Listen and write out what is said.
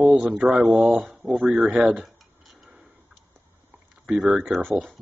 Holes in drywall over your head. Be very careful.